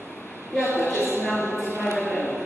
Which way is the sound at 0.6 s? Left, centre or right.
Left.